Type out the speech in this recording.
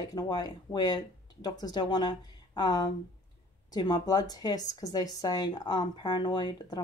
Taken away, where doctors don't want to do my blood tests because they're saying I'm paranoid, that